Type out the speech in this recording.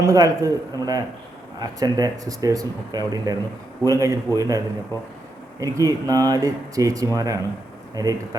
അന്ന് കാലത്ത് നമ്മുടെ അച്ഛന്റെ സിസ്റ്റേഴ്സും ഒക്കെ അവിടെ ഉണ്ടായിരുന്നു. പൂരം കഴിഞ്ഞിട്ട് പോയിട്ടുണ്ടായിരുന്നില്ല. അപ്പോൾ എനിക്ക് 4 ചേച്ചിമാരാണ്. അതിലേറ്റ്.